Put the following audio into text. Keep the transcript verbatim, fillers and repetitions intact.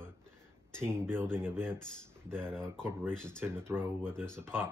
Team building events that uh, corporations tend to throw, whether it's a pot.